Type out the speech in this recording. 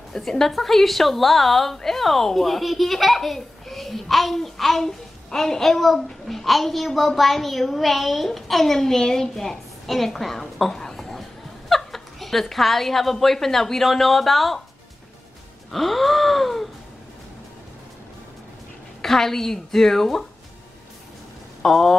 That's not how you show love. Ew. Yes. And he will buy me a ring and a marriage dress and a crown. Oh. Does Kylie have a boyfriend that we don't know about? Kylie, you do? Oh.